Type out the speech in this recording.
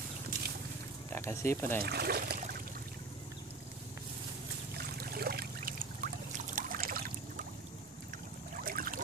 Đặt cái ship ở đây.